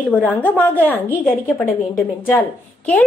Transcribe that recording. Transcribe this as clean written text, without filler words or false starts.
ஒரு அங்கமாக அங்கீகரிக்கப்பட வேண்டும் என்றால்.